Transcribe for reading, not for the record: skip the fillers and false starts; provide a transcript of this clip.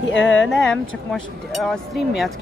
Nem, csak most a stream miatt.